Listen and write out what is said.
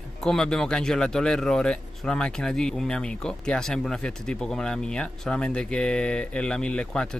Come abbiamo cancellato l'errore sulla macchina di un mio amico che ha sempre una Fiat Tipo come la mia, solamente che è la 1400.